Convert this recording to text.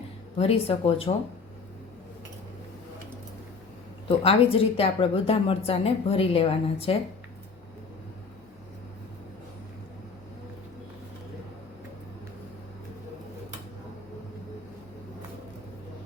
ભરી શકો છો. તો આવી જ રીતે આપણે બધા મરચાંને ભરી લેવાના છે.